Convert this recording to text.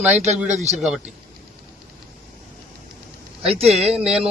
నా ఇంట్లో వీడియో తీసారు కాబట్టి. అయితే నేను